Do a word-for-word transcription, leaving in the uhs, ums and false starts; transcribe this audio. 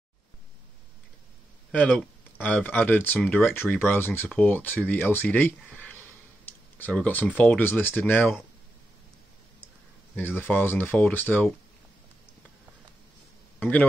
Hello, I've added some directory browsing support to the L C D. So we've got some folders listed now. These are the files in the folder still. I'm going to